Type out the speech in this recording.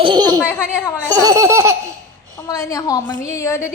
ทำไมคะเนี่ยทำอะไรคะ ทำอะไรเนี่ยหอมมันมีเยอะๆ